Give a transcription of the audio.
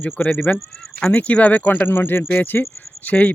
সুযোগ করে দিবেন। আমি কিভাবে কন্টেন্ট মনিটাইজেশন পেয়েছি সেই।